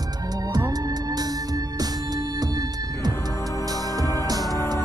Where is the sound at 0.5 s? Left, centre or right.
Right.